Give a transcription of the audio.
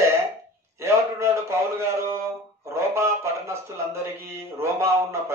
ఏమంటున్నాడు పౌలు గారు? రోమా పట్టణస్థులందరికీ, రోమా ఉన్న